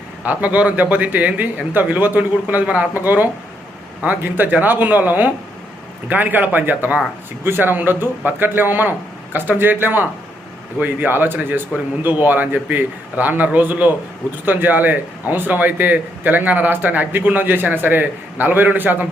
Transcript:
ఆత్మగౌరవం దెబ్బతింటే ఏంది? ఎంత విలువతో కూడుకున్నది మన ఆత్మగౌరవం. గింత జనాభా ఉన్న వాళ్ళము గానికాడ పని చేస్తామా? సిగ్గుశరం ఉండొద్దు, బతకట్లేమా మనం, కష్టం చేయట్లేమా? ఇగో ఇది ఆలోచన చేసుకొని ముందు పోవాలని చెప్పి రానున్న రోజుల్లో ఉధృతం చేయాలి. అవసరమైతే తెలంగాణ రాష్ట్రాన్ని అగ్నిగుండం చేసైనా సరే 42%